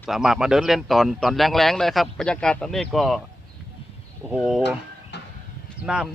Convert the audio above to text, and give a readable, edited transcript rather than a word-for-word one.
สามารถมาเดินเล่นตอนแรงๆได้ครับบรรยากาศตอนนี้ก็ โอ้โห น้ำ